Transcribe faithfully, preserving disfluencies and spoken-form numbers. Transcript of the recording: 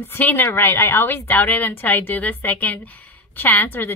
Saying it right. I always doubt it until I do the second chance or the